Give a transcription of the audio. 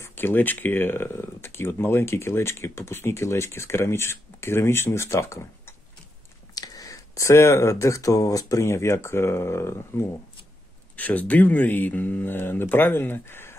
Кілечки, такі от маленькі кілечки, пропускні кілечки з керамічними вставками. Це дехто восприйняв як, ну, щось дивне і неправильне.